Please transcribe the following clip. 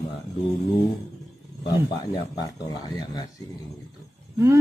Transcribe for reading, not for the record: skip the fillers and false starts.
Dulu bapaknya Partola yang ngasih ini itu.